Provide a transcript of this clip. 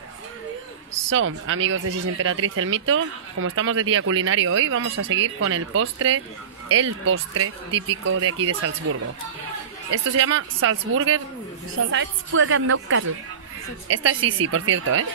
So, amigos de Sis Emperatriz el Mito, como estamos de día culinario hoy, vamos a seguir con el postre típico de aquí de Salzburgo. Esto se llama Salzburger Salzburger Nockerl. Esta es Sisi, por cierto, ¿eh?